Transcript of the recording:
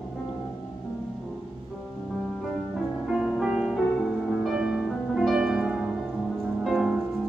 (no speech)